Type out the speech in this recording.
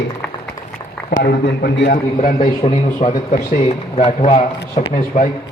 પારુલબેન પંડ્યા ઇમરાનભાઈ સોનીનું સ્વાગત કરશે રાઠવા સપનેશભાઈ.